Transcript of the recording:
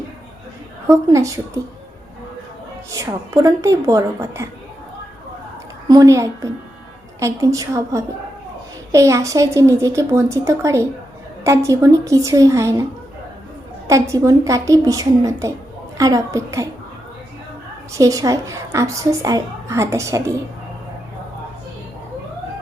হোক না সুতি, শখ পূরণটাই বড় কথা। মনে রাখবেন, একদিন সব হবে। এই আশায় যে নিজেকে বঞ্চিত করে তার জীবনে কিছুই হয় না। তার জীবন কাটে বিষণ্ণতায় আর অপেক্ষায়, শেষ হয় আফসোস আর হতাশা দিয়ে।